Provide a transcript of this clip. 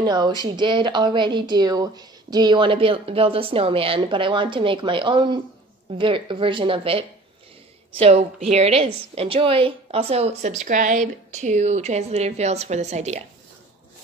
Know she did already do Do You Want to Build a Snowman, but I want to make my own version of it. So here it is. Enjoy! Also, subscribe to Translator Fails for this idea.